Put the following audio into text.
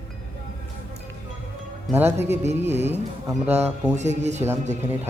মেলা থেকে বেরিয়েই আমরা পৌঁছে গিয়েছিলাম যেখানে।